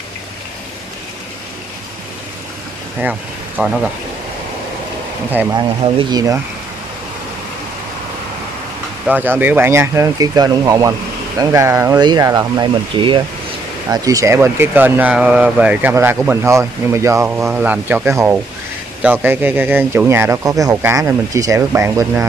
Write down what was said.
Thấy không? Coi nó rồi. Nó thèm ăn hơn cái gì nữa. Rồi chào tạm biệt các bạn nha, đăng ký kênh ủng hộ mình. Đáng ra nó lý ra là hôm nay mình chỉ chia sẻ bên cái kênh về camera của mình thôi, nhưng mà do làm cho cái hồ, cho cái chủ nhà đó có cái hồ cá nên mình chia sẻ với các bạn bên.